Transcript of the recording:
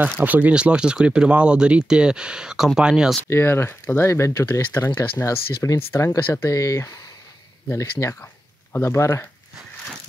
Apsauginis sluoksnis, kurį privalo daryti kompanijos. Ir tada bent jau turėsite rankas, nes jei sprogdinsite rankose, tai neliks nieko. O dabar.